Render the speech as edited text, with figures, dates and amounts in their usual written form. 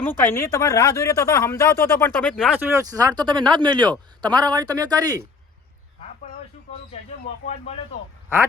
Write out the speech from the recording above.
હું કઈ નહીં, તમારે રાહ જોઈ રહ્યો તો સમજાવતો હતો, પણ તમે ના સુન્યો સાર તો તમે ના જ મેલ્યો. તમારા વાળી તમે કરી. હા, પણ હવે શું કરું કે મોકો આજ મળે તો. હા.